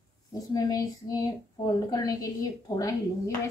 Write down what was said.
इसमें मैं इसमें फोल्ड करने के लिए थोड़ा ही लूँगी।